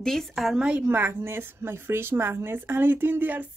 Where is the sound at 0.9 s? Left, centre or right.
Right.